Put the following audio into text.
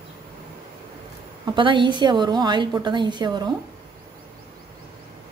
அப்போ தான் ஈஸியாக வரும். ஆயில் போட்டால் தான் ஈஸியாக வரும்.